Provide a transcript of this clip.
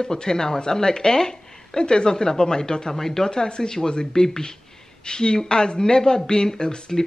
For 10 hours. I'm like, eh? Let me tell you something about my daughter. My daughter, since she was a baby, she has never been a sleeper.